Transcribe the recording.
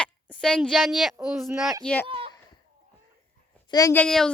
Sędzia nie uznaje. Sędzia nie uznaje.